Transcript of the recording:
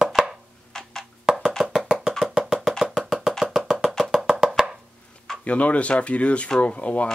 You'll notice after you do this for a while,